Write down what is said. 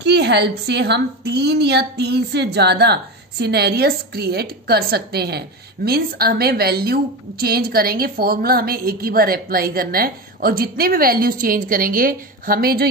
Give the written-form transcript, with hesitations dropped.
की हेल्प से हम तीन या तीन से ज्यादा सिनेरियस क्रिएट कर सकते हैं। मीन्स हमें वैल्यू चेंज करेंगे, फॉर्मूला हमें एक ही बार अप्लाई करना है और जितने भी वैल्यूज चेंज करेंगे हमें जो।